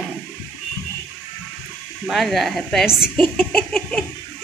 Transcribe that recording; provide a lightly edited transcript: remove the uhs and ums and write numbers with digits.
मार रहा है पैर से।